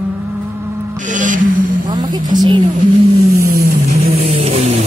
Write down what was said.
Mamma che casino!